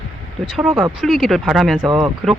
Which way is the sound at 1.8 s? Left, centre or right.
Centre.